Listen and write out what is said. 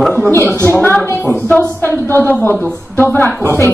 Nie, czy mamy dostęp do dowodów, do wraków? Tej